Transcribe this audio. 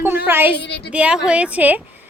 Price দেয়া হয়েছে।